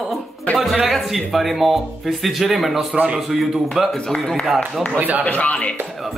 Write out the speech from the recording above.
Oggi ragazzi festeggeremo il nostro anno su YouTube, un pochino in ritardo. Un po' in ritardo. Speciale. Vabbè.